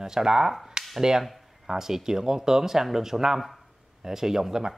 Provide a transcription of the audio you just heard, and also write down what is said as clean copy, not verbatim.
Sau đó bên đen họ sẽ chuyển con tướng sang đường số 5 để sử dụng cái mặt.